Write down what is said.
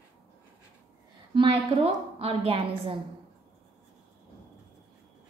Microorganism.